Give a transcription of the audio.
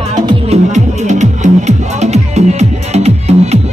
I really like it.